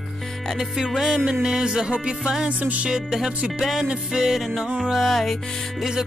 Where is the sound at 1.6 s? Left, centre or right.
Right.